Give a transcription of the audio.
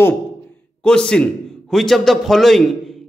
Question: which of the following